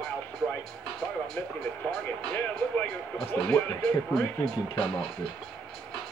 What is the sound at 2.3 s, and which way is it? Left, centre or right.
Speech, centre.